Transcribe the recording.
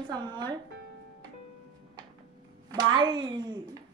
선물. 말.